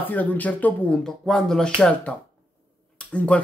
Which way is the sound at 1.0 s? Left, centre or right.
Centre.